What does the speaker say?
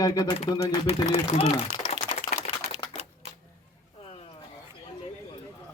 గారికి దక్కుతుందని చెప్పి తెలియజేసుకుంటున్నా.